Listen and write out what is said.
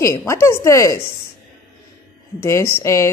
Okay, what is this? This is